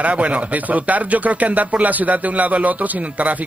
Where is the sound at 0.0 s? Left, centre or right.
Right.